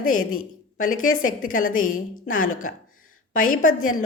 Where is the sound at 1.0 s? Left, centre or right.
Left.